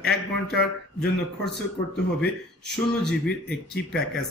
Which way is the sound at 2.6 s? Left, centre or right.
Centre.